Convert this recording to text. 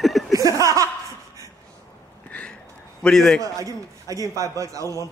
What do you think? I give him $5. I own one.